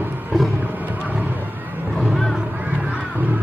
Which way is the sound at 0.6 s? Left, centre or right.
Right.